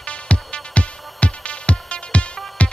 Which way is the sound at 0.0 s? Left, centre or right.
Left.